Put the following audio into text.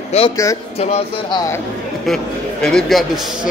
Okay, tell her I said hi. And they've got this.